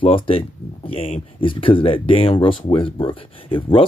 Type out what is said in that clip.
Lost that game is because of that damn Russell Westbrook. If Russell